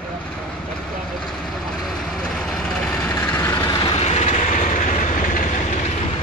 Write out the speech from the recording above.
(no speech)